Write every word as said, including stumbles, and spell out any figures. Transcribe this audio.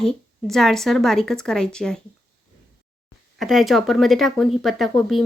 जाडसर बारीकच करायची आहे. आता या चॉपरमध्ये टाकून ही पत्ताकोबी.